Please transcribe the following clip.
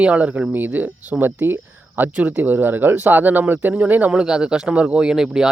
உரிமையாளர்கள் மீது சுமத்தி அச்சுறுத்தி வருவார்கள். ஸோ அதை நம்மளுக்கு தெரிஞ்சோடனே நம்மளுக்கு அது கஷ்டமாக இருக்கும், ஏன்னா இப்படி.